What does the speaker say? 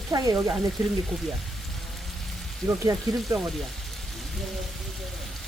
곱창에 여기 안에 들은 게 곱이야. 이건 그냥 기름 덩어리야.